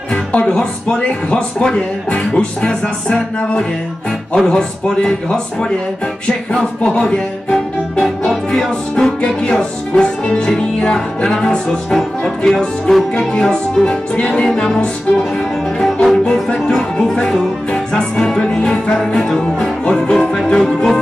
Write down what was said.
Od hospody k hospodě, už jsme zase na vodě. Od hospody k hospodě, všechno v pohodě. Od kiosku ke kiosku, z inženýra na nánososku. Od kiosku ke kiosku, změny na mozku. Od bufetu k bufetu, zas jsme plný fernetu. Od bufetu k bufetu.